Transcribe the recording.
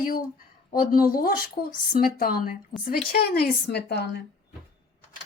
Одну ложку сметани, звичайної сметани.